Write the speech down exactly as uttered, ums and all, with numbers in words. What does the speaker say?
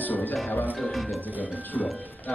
索一下台湾各地的这个美术哦。那。